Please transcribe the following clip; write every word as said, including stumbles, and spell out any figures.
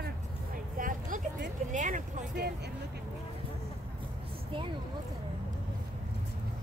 Oh my God, look at this banana pumpkin. Stand and look at me. Stand and look at it.